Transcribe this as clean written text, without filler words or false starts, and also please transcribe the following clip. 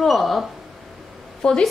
Robe. For this